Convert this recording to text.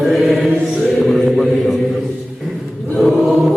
Chyba mio.